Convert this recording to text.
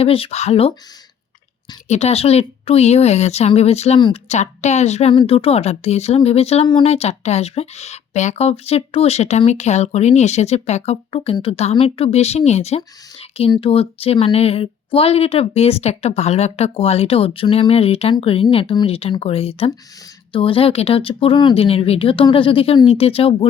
বেশ ভালো। এটা আসলে একটু ইয়ে হয়ে গেছে, আমি ভেবেছিলাম 4টে আসবে, আমি দুটো অর্ডার দিয়েছিলাম, ভেবেছিলাম মনে হয় 4টে আসবে। প্যাক অফ যে 2 সেটা আমি খেয়াল করিনি, এসেছে প্যাক অফ 2, কিন্তু দাম একটু বেশি নিয়েছে। কিন্তু হচ্ছে মানে কোয়ালিটিটা বেস্ট, একটা ভালো একটা কোয়ালিটি, ওর জন্যই আমি আর রিটার্ন করিনি, নয়তো আমি রিটার্ন করে দিতাম। তো যাই হোক, এটা হচ্ছে পুরোনো দিনের ভিডিও। তোমরা যদি কেউ নিতে চাও।